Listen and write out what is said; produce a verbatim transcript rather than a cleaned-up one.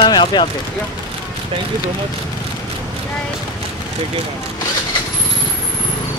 Ma'am, यहाँ पे यहाँ पे। Thank you so much. Take care ma'am.